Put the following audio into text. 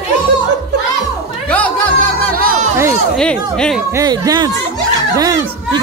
Go, go, go, go, go! Hey, hey, hey, hey, dance, dance.